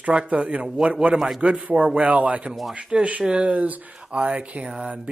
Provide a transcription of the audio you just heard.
What am I good for? Well, I can wash dishes, I can